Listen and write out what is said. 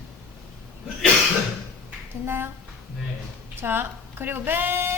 됐나요? 네. 자, 그리고 맨